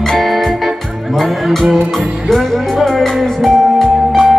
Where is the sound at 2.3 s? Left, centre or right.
Centre.